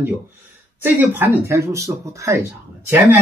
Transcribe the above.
9，这个盘整天数似乎太长了，前面。